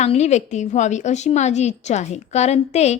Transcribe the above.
चांगली व्यक्ती व्हावी अशी माझी इच्छा आहे, कारण ते.